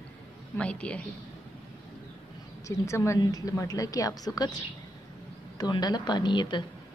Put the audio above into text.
माहिती आहे. चिंच म्हटलं की आपसुकच तोंडाला पाणी येतं.